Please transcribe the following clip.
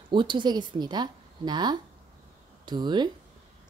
5초 세겠습니다. 하나, 둘,